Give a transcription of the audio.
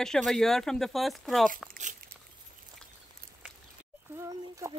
Over here from the first crop.